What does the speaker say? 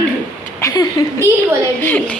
Deal বলে, deal.